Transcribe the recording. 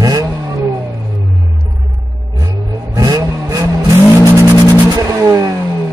(no speech)